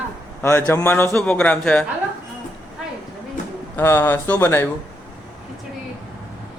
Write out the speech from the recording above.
હવે જમવાનો શું પ્રોગ્રામ છે? હાલો, ખાઈ એટલે બેસી. હા, શું બનાવ્યું? ખીચડી.